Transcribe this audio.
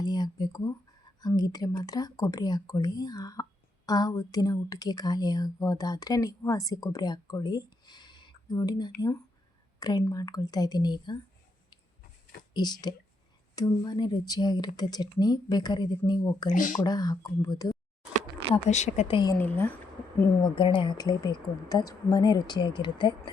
ಖಾಲಿ ಆಗಬೇಕು, ಹಂಗಿದ್ರೆ ಮಾತ್ರ ಕೊಬ್ಬರಿ ಹಾಕ್ಕೊಳ್ಳಿ. ಆ ಹೊತ್ತಿನ ಊಟಕ್ಕೆ ಖಾಲಿ ಆಗೋದಾದರೆ ನೀವು ಹಸಿ ಕೊಬ್ಬರಿ ಹಾಕ್ಕೊಳ್ಳಿ. ನೋಡಿ, ನಾನು ಗ್ರೈಂಡ್ ಮಾಡ್ಕೊಳ್ತಾ ಇದ್ದೀನಿ ಈಗ. ಇಷ್ಟೇ, ತುಂಬಾ ರುಚಿಯಾಗಿರುತ್ತೆ ಚಟ್ನಿ. ಬೇಕಾದ್ರೆ ಇದಕ್ಕೆ ನೀವು ಒಗ್ಗರಣೆ ಕೂಡ ಹಾಕ್ಕೊಬೋದು, ಅವಶ್ಯಕತೆ ಏನಿಲ್ಲ ಒಗ್ಗರಣೆ ಹಾಕಲೇಬೇಕು ಅಂತ. ತುಂಬಾ ರುಚಿಯಾಗಿರುತ್ತೆ.